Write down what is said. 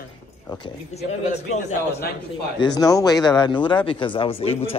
Okay. There's no way that I knew that because I was able to